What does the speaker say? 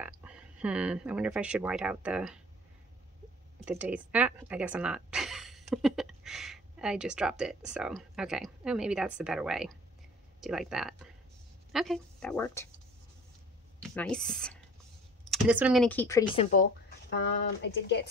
I wonder if I should white out the days. Ah, I guess I'm not. I just dropped it. So, okay. Oh, maybe that's the better way. Do like that. Okay, that worked. Nice. This one I'm going to keep pretty simple. I did get